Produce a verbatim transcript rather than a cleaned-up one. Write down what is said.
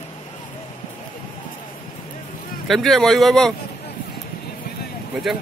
Kem je, mai ba. Macam.